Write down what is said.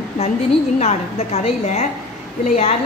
Nandini in order. இந்த கதையில் இதில் யாரெல்லாம்